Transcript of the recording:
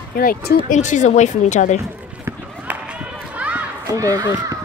You're like 2 inches away from each other. Okay.